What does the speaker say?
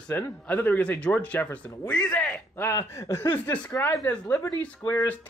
I thought they were going to say George Jefferson. Weezy! Who's described as Liberty Square's